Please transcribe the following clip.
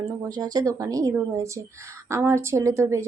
বসে আছে, দোকানে ইঁদুর হয়েছে। আমার ছেলে তো।